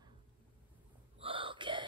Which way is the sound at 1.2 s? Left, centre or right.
Centre.